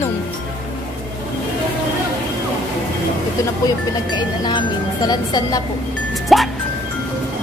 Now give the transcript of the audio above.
Ito na po yung pinagkainan namin. Salansan na po. What?